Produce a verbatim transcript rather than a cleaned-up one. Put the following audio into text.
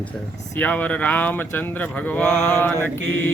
સિયાવર રામચંદ્ર ભગવાન કી.